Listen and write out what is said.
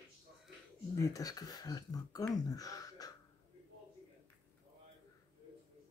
Nee, das gefällt mir gar nicht.